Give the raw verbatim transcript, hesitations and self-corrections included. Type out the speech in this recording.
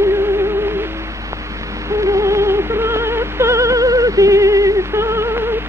Notre petite.